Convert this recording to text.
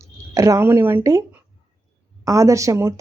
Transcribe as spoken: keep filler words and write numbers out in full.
రాముని వంటి ఆదర్శమూర్తి.